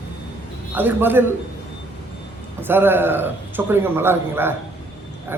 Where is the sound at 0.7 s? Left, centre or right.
Centre.